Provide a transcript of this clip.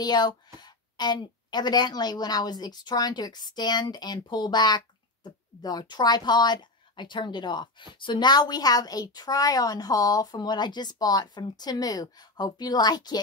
Video, and evidently when I was trying to extend and pull back the tripod, I turned it off. So now we have a try-on haul from what I just bought from Temu. Hope you like it.